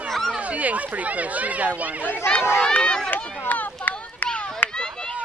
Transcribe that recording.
She hangs pretty close. She's not a wanderer.